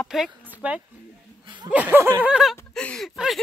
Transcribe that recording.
Pek, spek.